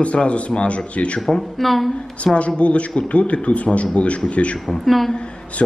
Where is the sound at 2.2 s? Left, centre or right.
Left.